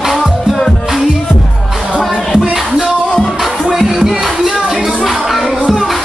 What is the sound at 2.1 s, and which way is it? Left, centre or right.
Music, centre.